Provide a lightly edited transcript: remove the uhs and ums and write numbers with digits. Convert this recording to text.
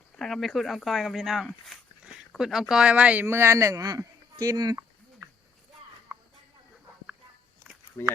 พากันไปขุดเอากอยกันพี่น้อง ขุดเอากอยไว้เมื่อหนึ่งกิน.